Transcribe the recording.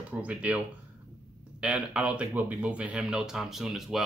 Prove it deal. And I don't think we'll be moving him no time soon as well.